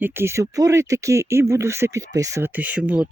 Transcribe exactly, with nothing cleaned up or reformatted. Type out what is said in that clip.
Якісь опори такі, і буду все підписувати, щоб було.